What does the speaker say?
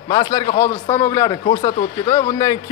Men sizlarga hozir stanoklarni ko'rsatib o'tib ketaman. Bundan.